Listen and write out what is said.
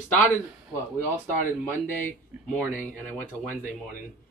We all started Monday morning, and I went to Wednesday morning.